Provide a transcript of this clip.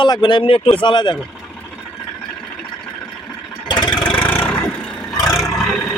লাগবে না, এমনি একটু চালায় দেখো।